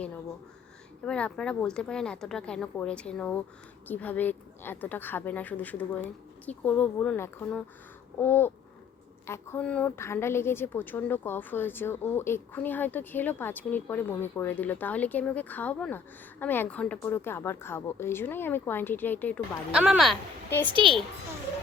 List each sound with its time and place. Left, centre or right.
1.0 s a woman's voice: centre
20.7 s a woman's voice: right